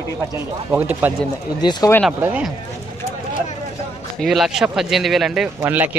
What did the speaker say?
1.18. ఇది తీసుకుపోయినప్పుడు అది ఇవి 1,18,000 అండి. 1,00,000.